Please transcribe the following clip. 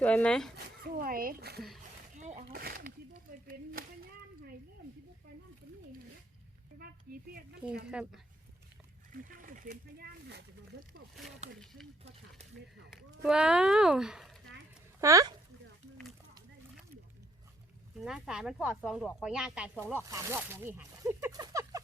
สวยไหม สวย ใช่เอา นี่ครับ ว้าว ฮะ หน้าสายมันพอสองดอกขอย่างไก่สองรอบสามรอบมองนี่หาย